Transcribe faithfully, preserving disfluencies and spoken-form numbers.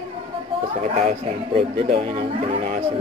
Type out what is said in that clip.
Tapos pakitaas ng prod nila, you know, pinunasan.